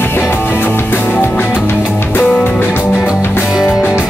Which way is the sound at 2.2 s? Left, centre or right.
Centre.